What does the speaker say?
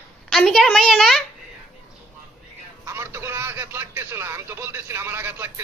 আমি কেন মাইয়া না? আমার তো কোনো আঘাত লাগতেছে না, আমি তো বলতেছি না আমার আঘাত লাগতেছে।